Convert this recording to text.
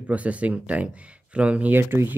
Processing time from here to